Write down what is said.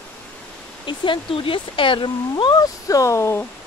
Ese anturio es hermoso.